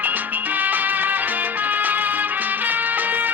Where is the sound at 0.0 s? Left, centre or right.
Right.